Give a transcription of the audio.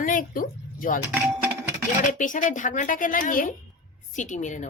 একটু জল। এবারে প্রেশারের ঢাকনাটাকে লাগিয়ে সিটি মেরে নেব।